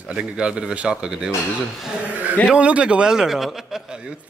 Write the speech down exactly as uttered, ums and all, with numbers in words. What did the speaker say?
I think I got a bit of a shock I could do it, is it? You don't look like a welder though. I used